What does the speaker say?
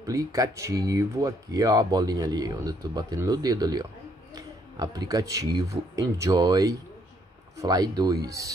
Aplicativo aqui, ó, a bolinha ali, onde eu tô batendo meu dedo ali, ó. Aplicativo Enjoy Fly 2.